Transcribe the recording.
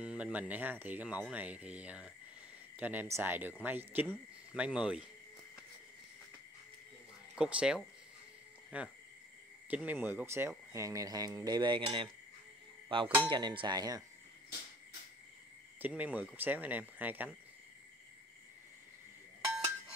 Bên mình này ha, thì cái mẫu này thì cho anh em xài được máy 9, máy 10 cốt xéo ha, 9 máy 10 cốt xéo. Hàng này hàng DB nha anh em, bao cứng cho anh em xài ha. 9 máy 10 cốt xéo anh em, hai cánh.